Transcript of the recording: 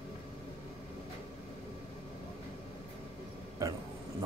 Alors,